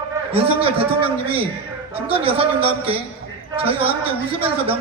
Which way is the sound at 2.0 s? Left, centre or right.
Centre.